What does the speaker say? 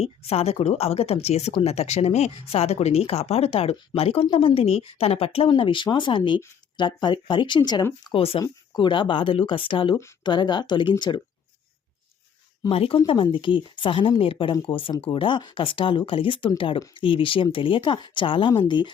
సాధకుడు అవగతం చేసుకున్న తక్షణమే సాధకుడిని కాపాడుతాడు. మరికొంతమందిని తన పట్ల ఉన్న విశ్వాసాన్ని పరీక్షించడం కోసం కూడా బాధలు, కష్టాలు త్వరగా తొలగించడు. మరికొంతమందికి సహనం నేర్పడం కోసం కూడా కష్టాలు కలిగిస్తుంటాడు. ఈ విషయం తెలియక చాలామంది.